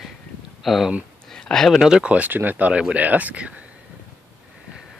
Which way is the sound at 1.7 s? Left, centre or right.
Centre.